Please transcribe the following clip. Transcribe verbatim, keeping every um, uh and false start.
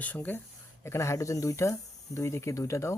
সঙ্গে এখানে হাইড্রোজেন দুইটা, দুই দিকে দুইটা দাও।